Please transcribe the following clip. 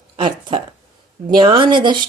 ಅರ್ಥ: ಜ್ಞಾನದಷ್ಟು.